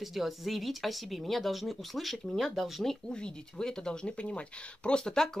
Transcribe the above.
Сделать, заявить о себе. Меня должны услышать, меня должны увидеть. Вы это должны понимать. Просто так к